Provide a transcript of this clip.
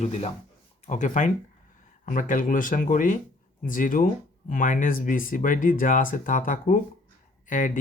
দিলাম। ওকে, ফাইন। আমরা ক্যালকুলেশন করি, 0 minus BC by D, যা আছে তা থাকুক, এ।